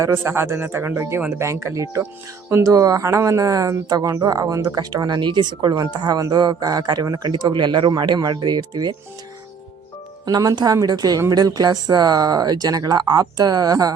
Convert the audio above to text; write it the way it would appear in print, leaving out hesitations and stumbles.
ಸಹ ಅದನ್ನು ತಗೊಂಡೋಗಿ ಒಂದು ಬ್ಯಾಂಕಲ್ಲಿ ಇಟ್ಟು ಒಂದು ಹಣವನ್ನು ತಗೊಂಡು ಆ ಒಂದು ಕಷ್ಟವನ್ನು ನೀಗಿಸಿಕೊಳ್ಳುವಂತಹ ಒಂದು ಕಾರ್ಯವನ್ನು ಖಂಡಿತವಾಗ್ಲೂ ಎಲ್ಲರೂ ಮಾಡೇ ಮಾಡಿರ್ತೀವಿ. ನಮ್ಮಂತಹ ಮಿಡಲ್ ಕ್ಲಾಸ್ ಜನಗಳ ಆಪ್ತ.